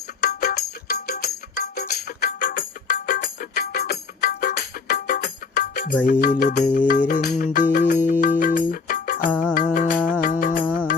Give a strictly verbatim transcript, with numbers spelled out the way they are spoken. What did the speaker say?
బయలుదేరింది ఆ.